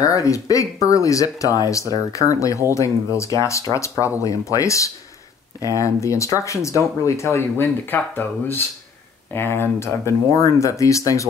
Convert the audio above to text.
There are these big burly zip ties that are currently holding those gas struts probably in place, and the instructions don't really tell you when to cut those, and I've been warned that these things will